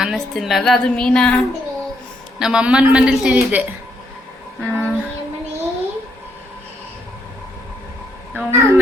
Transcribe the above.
Non veg ತಿನ್ಲಾರ್ದ ಅದು ಮೀನಾ ನಮ್ಮ ಅಮ್ಮನ ಮನೇಲಿ ತಿಂದಿದ್ದೆ. ನಮ್ಮ ಅಮ್ಮನ.